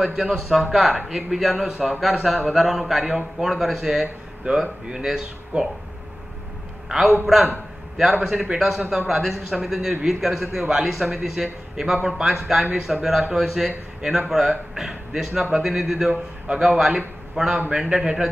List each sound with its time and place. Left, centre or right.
0.0 s a man's voice: centre
6.9 s a man's voice: centre
16.1 s a man's voice: right
17.6 s a man's voice: centre